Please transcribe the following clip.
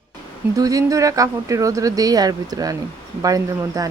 দুদিন ধরে কাপড়টি রোদ্রে দিই আর ভিতরে আনি, বারান্দার মধ্যে আনি।